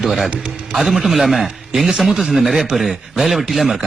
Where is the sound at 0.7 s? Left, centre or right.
Centre.